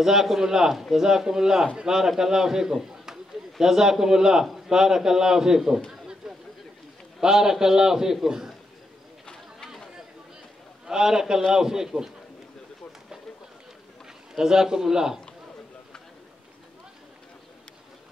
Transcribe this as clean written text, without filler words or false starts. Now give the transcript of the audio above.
Jazakumullah, jazakumullah, barakallahu fikum. Jazakumullah, barakallahu fikum. Barakallahu fikum. Barakallahu fikum. Jazakumullah.